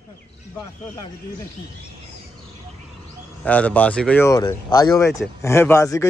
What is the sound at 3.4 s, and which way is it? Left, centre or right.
Speech, centre.